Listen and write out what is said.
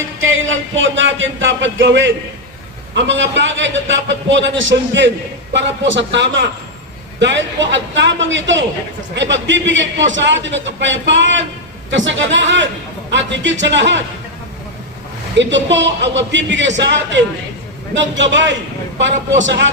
Kailan po natin dapat gawin ang mga bagay na dapat po natin sundin para po sa tama. Dahil po ang tamang ito ay magbibigay po sa atin ng kapayapaan, kasaganahan, at higit sa lahat, ito po ang magbibigay sa atin ng gabay para po sa atin.